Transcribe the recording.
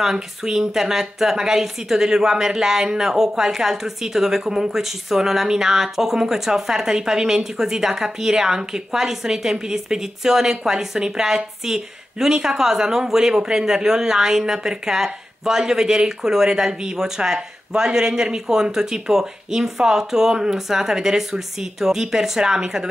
Anche su internet, magari il sito del Leroy Merlin o qualche altro sito dove comunque ci sono laminati o comunque c'è offerta di pavimenti, così da capire anche quali sono i tempi di spedizione, quali sono i prezzi. L'unica cosa, non volevo prenderli online perché voglio vedere il colore dal vivo, cioè voglio rendermi conto, tipo in foto, sono andata a vedere sul sito di Iperceramica dove